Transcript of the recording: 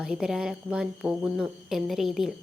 വിവാഹിതരാകാൻ പോകുന്നു എന്ന രീതിയിൽ.